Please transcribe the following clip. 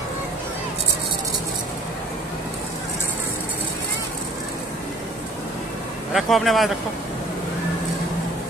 रखो अपने पास रखो।